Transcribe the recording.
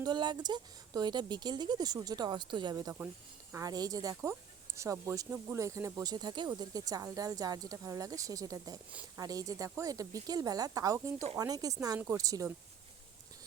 লাগছে। তো এটা বিকেল দিকে, তো সূর্যটা অস্ত যাবে তখন। আর এই যে দেখো সব বৈষ্ণবগুলো এখানে বসে থাকে, ওদেরকে চাল ডাল যার যেটা ভালো লাগে সে সেটা দেয়। আর এই যে দেখো এটা বিকেলবেলা, তাও কিন্তু অনেকে স্নান করছিল।